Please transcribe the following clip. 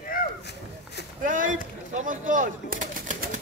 تايب 18.